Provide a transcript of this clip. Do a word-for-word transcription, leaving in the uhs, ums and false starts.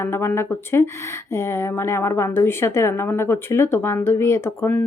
রান্নাবান্না করছে, মানে আমার বান্ধবীর সাথে রান্নাবান্না করছিল। তো বান্ধবী এতক্ষণ।